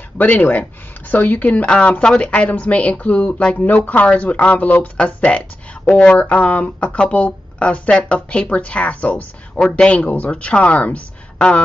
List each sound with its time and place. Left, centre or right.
0.2 s speech: left
10.0 s speech: left
10.3 s speech: left